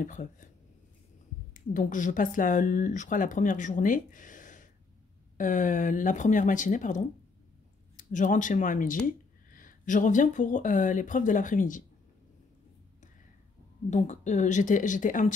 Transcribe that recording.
Épreuve. Donc je passe, je crois, la première journée, la première matinée, pardon. Je rentre chez moi à midi. Je reviens pour l'épreuve de l'après-midi. Donc j'étais un petit